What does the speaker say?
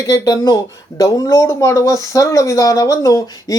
ಅನ್ನು ಡೌನ್ಲೋಡ್ ಮಾಡುವ ಸರಳ ವಿಧಾನವನ್ನು ಈ.